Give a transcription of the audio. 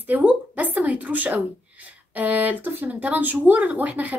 يستووا بس ما يطروش قوي. الطفل من 8 شهور وإحنا.